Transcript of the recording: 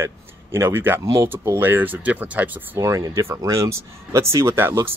You know, we've got multiple layers of different types of flooring in different rooms. Let's see what that looks